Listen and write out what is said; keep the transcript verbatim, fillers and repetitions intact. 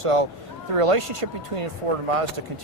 So the relationship between Ford and Mazda continues.